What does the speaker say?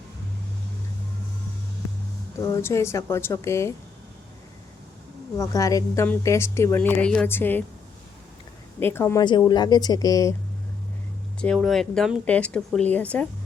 તો જોઈ શકો છો કે વઘાર એકદમ ટેસ્ટી બની રહ્યો છે. દેખાવમાં જેવું લાગે છે કે ચેવડો એકદમ ટેસ્ટફુલી હશે.